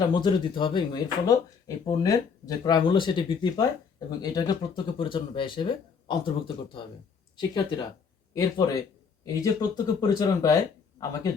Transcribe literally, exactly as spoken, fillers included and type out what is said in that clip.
মজুরি দিতে হবে এবং এর ফলে এই পণ্যের যে ক্রয় মূল্য সেটি বৃদ্ধি পায় এবং এটাকে প্রত্যক্ষ পরিচালন ব্যয় হিসেবে অন্তর্ভুক্ত করতে হবে। শিক্ষার্থীরা, এরপরে এই যে প্রত্যক্ষ পরিচালন ব্যয় আমাকে।